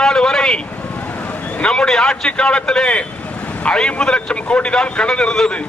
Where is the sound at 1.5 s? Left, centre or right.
Centre.